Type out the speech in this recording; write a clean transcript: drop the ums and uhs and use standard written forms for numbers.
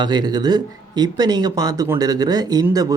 இருக்குது. இப்போ நீங்கள் பார்த்து கொண்டிருக்கிற இந்த